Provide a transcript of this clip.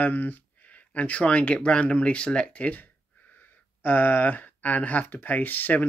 And try and get randomly selected, and have to pay